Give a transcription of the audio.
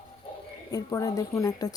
এরপরে দেখুন একটা।